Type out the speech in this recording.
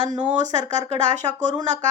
No, सरकारकडे आशा करू नका.